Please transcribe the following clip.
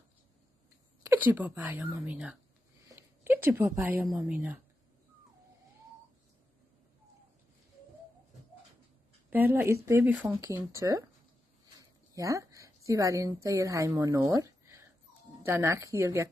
Kicsi babája maminak. Kicsi babája maminak. Perla ist Baby von Kind. Ja, sie war in Tierheim Monor. Danach hier.